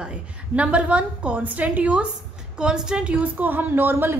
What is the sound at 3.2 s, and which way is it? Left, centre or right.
Speech, right.